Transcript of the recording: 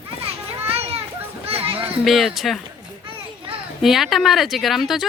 બે છે. એ આટા મારે છે આમ તો જો.